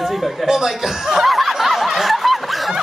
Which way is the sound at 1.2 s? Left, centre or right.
Centre.